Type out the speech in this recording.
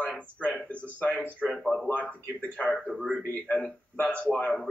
Strength is the same strength I'd like to give the character Ruby, and that's why I'm